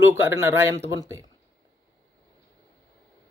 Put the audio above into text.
ᱠᱟᱜ ᱨᱮᱱᱟᱜ ᱨᱟᱭ ᱮᱢ ᱛᱟᱵᱚᱱ ᱯᱮ᱾